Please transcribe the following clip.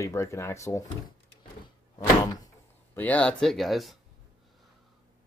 You break an axle. But yeah, that's it, guys.